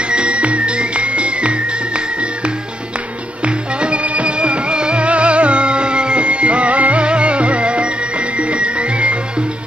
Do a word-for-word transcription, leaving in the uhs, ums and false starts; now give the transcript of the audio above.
آه آه.